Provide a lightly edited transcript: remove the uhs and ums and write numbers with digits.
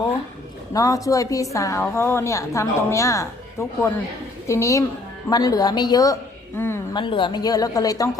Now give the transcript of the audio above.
เนาะช่วยพี่สาวเขาเนี่ยทำตรงเนี้ยทุกคนทีนี้มันเหลือไม่เยอะ มันเหลือไม่เยอะแล้วก็เลยต้อง